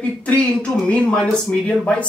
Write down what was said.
3 into mean minus median by